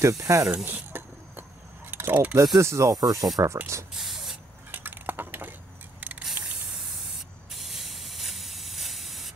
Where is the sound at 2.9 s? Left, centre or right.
Right.